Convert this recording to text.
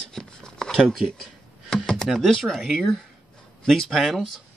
Toe kick. Now this right here, these panels,